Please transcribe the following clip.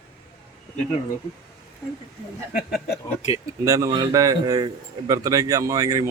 Okay. എന്തായിരുന്നു മകളുടെ ബർത്ത്ഡേക്ക് അമ്മ ഭയങ്കര?